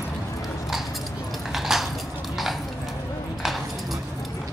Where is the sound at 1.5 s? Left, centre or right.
Centre.